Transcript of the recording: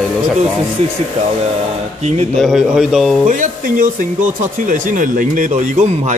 老實講，識搞嘅，見呢度你去到佢一定要成個拆出嚟先去擰呢度，如果唔係。